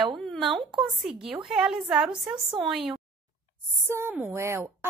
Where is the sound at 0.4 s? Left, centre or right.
Centre.